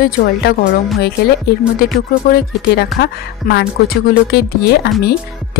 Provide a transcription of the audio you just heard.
জলটা গরম হয়ে গেলে এর মধ্যে টুকরো করে কেটে রাখা মানকচুগুলোকে দিয়ে আমি